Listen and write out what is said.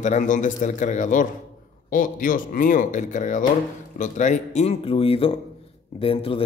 Preguntarán dónde está el cargador. Oh, Dios mío, el cargador lo trae incluido dentro de